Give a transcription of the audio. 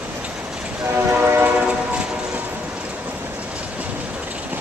(no speech)